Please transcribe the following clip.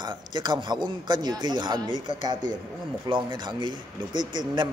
Chứ không họ uống có nhiều khi họ nghĩ có ca tiền uống một lon cái họ nghĩ được cái năm.